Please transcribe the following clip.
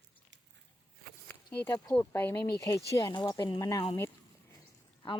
นี่ถ้าพูดไปไม่มีใครเชื่อนะว่าเป็นมะนาวเม็ด เอา